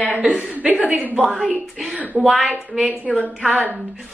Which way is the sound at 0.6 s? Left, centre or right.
Right.